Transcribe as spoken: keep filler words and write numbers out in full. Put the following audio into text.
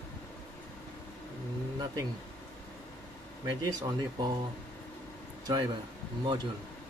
Nothing. Magisk only for driver module.